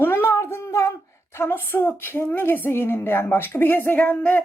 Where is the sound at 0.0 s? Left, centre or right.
Left.